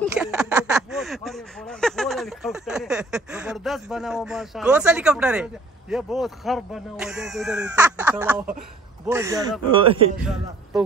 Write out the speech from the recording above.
बहुत हेलीकॉप्टर है, जबरदस्त बना हुआ माशाअल्लाह। कौन सा हेलीकॉप्टर है ये? बहुत खर बना हुआ है, देखो इधर चढ़ा हुआ, बहुत ज्यादा माशाअल्लाह। तो।